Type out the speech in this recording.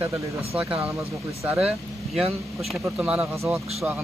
Qadrli do'stlar, kanalimiz muxlislari, bugun Qo'shko'pir tumani G'azovot qishlog'ida.